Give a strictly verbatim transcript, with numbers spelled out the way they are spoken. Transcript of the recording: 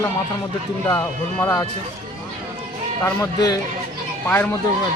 মাথার মধ্যে তিনটা হোল মারা আছে, তার মধ্যে পায়ের মধ্যে।